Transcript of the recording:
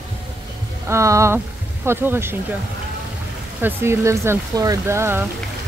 پاتوقش اینجا. Because he lives in Florida.